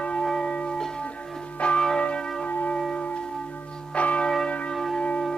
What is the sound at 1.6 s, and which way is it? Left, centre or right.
Church bell, left.